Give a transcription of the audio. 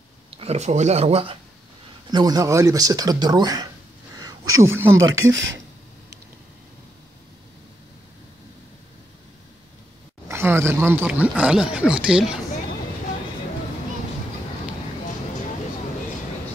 غرفة ولا أروع، لو انها غالي بس ترد الروح. وشوف المنظر كيف. هذا المنظر من أعلى الأوتيل.